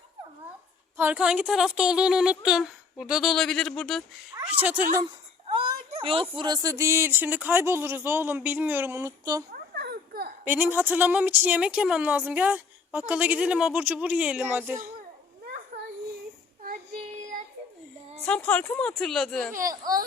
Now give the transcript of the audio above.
Park hangi tarafta olduğunu unuttum. Burada da olabilir. Burada hiç hatırlam. Yok, burası değil. Şimdi kayboluruz oğlum. Bilmiyorum, unuttum. Benim hatırlamam için yemek yemem lazım. Gel. Bakkala gidelim, abur cubur yiyelim hadi. Hadi. Sen parkı mı hatırladın?